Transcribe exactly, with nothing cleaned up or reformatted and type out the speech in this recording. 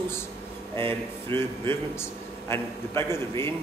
Um, through movements, and the bigger the range.